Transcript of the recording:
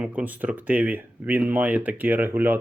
Конструктиві він має такий регулятор.